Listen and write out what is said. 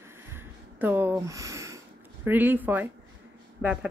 তো রিলিফ হয় ব্যথা।